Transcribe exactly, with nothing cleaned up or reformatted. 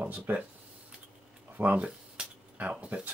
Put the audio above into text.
One's a bit, I've wound it out a bit.